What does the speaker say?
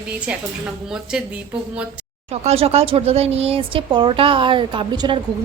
দিয়েছি, এখন সোনা ঘুমোচ্ছে, দীপও ঘুমোচ্ছে। সকাল সকাল ছোট দাদাই নিয়ে এসছে পরোটা আর কাবলি ছোলার ঘুগনি।